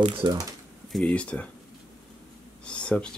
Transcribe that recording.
So I get used to substituting.